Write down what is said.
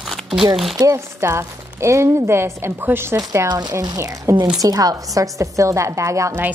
your gift stuff in this and push this down in here. And then see how it starts to fill that bag out nice.